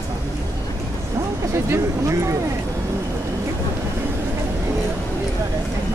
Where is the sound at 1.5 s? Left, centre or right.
Right.